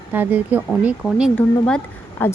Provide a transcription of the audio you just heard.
তাদেরকে অনেক অনেক ধন্যবাদ। আর।